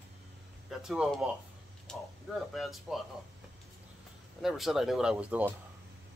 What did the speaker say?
Got two of them off. Oh, you're in a bad spot, huh? I never said I knew what I was doing.